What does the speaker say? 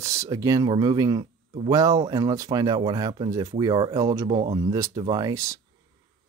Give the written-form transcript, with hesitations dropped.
Again, we're moving well, and let's find out what happens if we are eligible on this device.